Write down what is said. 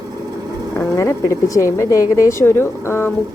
അങ്ങനെ പിടിപ്പിച്ച് കഴിയുമ്പോൾ ഇത് ഏകദേശം ഒരു